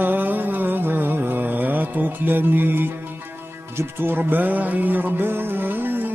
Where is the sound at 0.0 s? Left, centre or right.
Right.